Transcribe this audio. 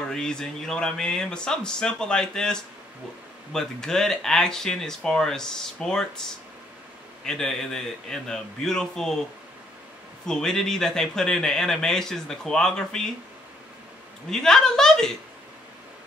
Reason, you know what I mean? But something simple like this, with good action as far as sports, and the beautiful fluidity that they put in the animations and the choreography, you gotta love it.